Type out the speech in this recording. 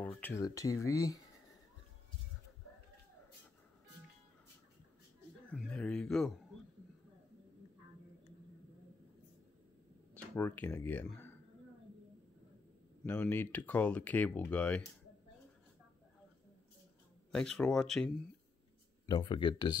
Over to the TV, and there you go. It's working again. No need to call the cable guy. Thanks for watching. Don't forget to